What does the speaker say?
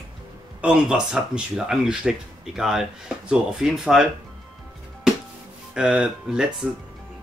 Irgendwas hat mich wieder angesteckt. Egal. So, auf jeden Fall. Letzte.